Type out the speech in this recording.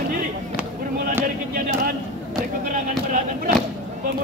Diri bermula dari ketiadaan dan kekurangan peralatan perang.